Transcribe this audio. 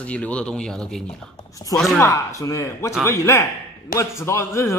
自己留的东西啊都给你了。说实话，兄弟，我今个一来，我知道人生。